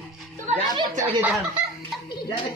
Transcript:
ଯା, ପଛରେ ଯା। ଯା।